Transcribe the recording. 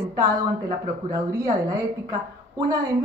Ante la Procuraduría de la Ética una denuncia.